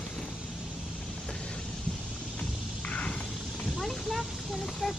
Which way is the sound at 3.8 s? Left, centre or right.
Centre.